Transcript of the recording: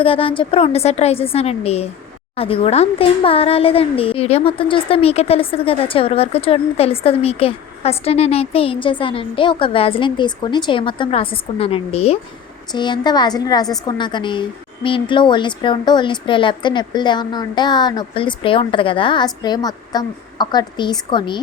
కదా అని చెప్పి రెండోసారి ట్రై చేశానండి. అది కూడా అంతేం బాగా రాలేదండి. వీడియో మొత్తం చూస్తే మీకే తెలుస్తుంది కదా, చివరి వరకు చూడండి తెలుస్తుంది మీకే. ఫస్ట్ నేనైతే ఏం చేశానంటే ఒక వ్యాజ్లిన్ తీసుకుని చేయి మొత్తం రాసేసుకున్నానండి. చేయి అంతా వ్యాజ్లిన్ రాసేసుకున్నాకనే మీ ఇంట్లో ఓల్ని స్ప్రే ఉంటే ఓల్ని స్ప్రే, లేకపోతే నొప్పులది ఏమన్నా ఉంటే ఆ నొప్పులది స్ప్రే ఉంటుంది కదా, ఆ స్ప్రే మొత్తం ఒకటి తీసుకొని.